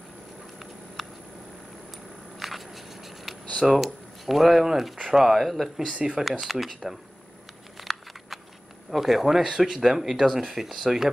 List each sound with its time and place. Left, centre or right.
2.3 s a sound: centre
3.6 s speech: centre
5.9 s speech: right
6.4 s speech: centre
7.8 s a sound: centre
8.9 s speech: centre